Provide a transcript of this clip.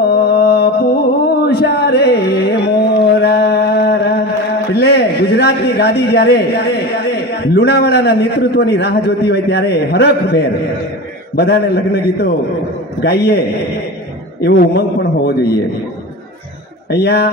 પૂષા રે મોરા. એટલે ગુજરાતની ગાદી જ્યારે લુણાવાડાના નેતૃત્વની રાહ જોતી હોય ત્યારે હરખભેર બધાને લગ્ન ગીતો ગાઈએ એવો ઉમંગ પણ હોવો જોઈએ. અહીંયા.